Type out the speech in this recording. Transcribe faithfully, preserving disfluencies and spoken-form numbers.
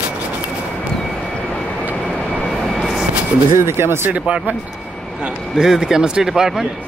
So this is the chemistry department? Huh. This is the chemistry department? Yes.